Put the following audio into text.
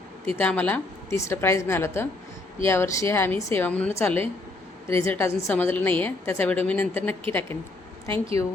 तिथं आम्हाला तिसरं प्राईज मिळालं होतं. यावर्षी आम्ही सेवा म्हणूनच आलो आहे. रिझल्ट अजून समजलं नाही आहे, त्याचा व्हिडिओ मी नंतर नक्की टाकेन. Thank you.